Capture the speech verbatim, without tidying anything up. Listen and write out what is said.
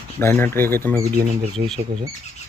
ડાયનાટ્રેક એ તમે વિડીયોની અંદર જોઈ શકો છો.